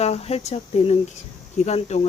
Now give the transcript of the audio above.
활착되는 기간 동안.